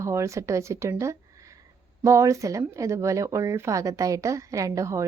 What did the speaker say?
Holes ഇട്ട് വെച്ചിട്ടുണ്ട്. ബോൾസിലും ഇതുപോലെ ഉൾഭാഗത്തായിട്ട് രണ്ട് ഹോൾസ്.